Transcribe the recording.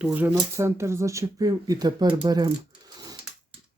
Тоже на центр зачепив. І тепер беремо.